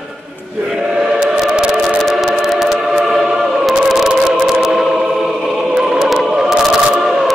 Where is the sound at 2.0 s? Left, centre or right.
Centre.